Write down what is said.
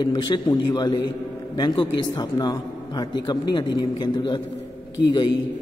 इन मिश्रित पूंजी वाले बैंकों की स्थापना भारतीय कंपनी अधिनियम के अंतर्गत की गई।